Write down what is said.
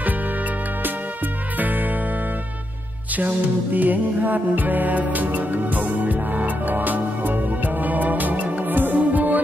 Trong tiếng hát ve phượng hồng là hoàng hậu đó. Phượng buồn.